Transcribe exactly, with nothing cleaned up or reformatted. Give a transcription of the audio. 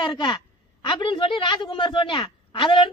இருக்க அப்படின்னு சொல்லி ராஜகுமார் சொன்னேன். அதுல இருந்து.